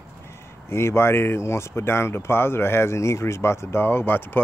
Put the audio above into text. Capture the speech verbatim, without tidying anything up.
Anybody that wants to put down a deposit or has any inquiries about the dog, about the puppy,